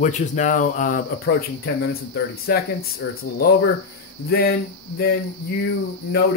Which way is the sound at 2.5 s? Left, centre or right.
Left.